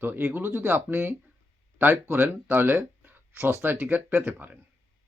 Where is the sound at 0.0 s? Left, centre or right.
Right.